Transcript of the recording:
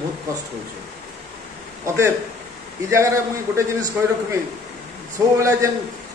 ବହୁତ କଷ୍ଟ ହଉଛେ। ଅତଏବ ଇ ଜାଗାରେ ମୁଇଁ ଗୋଟେ ଜିନିଷ କହି ରଖ୍ମି, ସବୁବେଳେ ଯେନ୍।